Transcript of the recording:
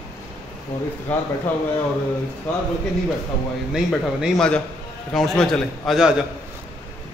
और इफ्तिखार बैठा हुआ है, और इफ्तिखार बल्कि नहीं बैठा हुआ है, नहीं बैठा हुआ, नहीं आजा अकाउंट्स में चले, आजा आजा।